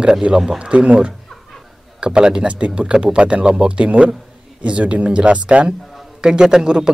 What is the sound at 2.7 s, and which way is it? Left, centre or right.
Speech, right.